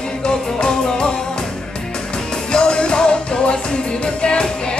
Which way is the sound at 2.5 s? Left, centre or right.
Left.